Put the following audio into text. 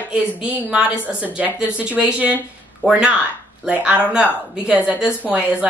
Is being modest a subjective situation or not? Like, I don't know, because at this point it's